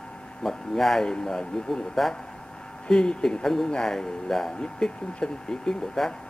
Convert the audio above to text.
Mà ngài mà Diệu Vương Bồ Tát, khi tiền thân của ngài là Nhất Thiết Chúng Sanh Chỉ Kiến Bồ Tát.